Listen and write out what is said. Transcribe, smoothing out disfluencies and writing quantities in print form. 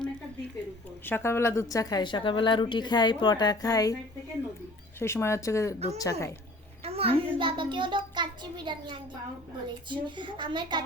সকালবেলা দুধ চা খাই, সকালবেলা রুটি খাই, পরোটা খাই, সেই সময় হচ্ছে গিয়ে দুধ চা খাই। আমি বাবাকে ওটা কাচ্চি বিরিয়ানি আনতে বলেছি। আমার।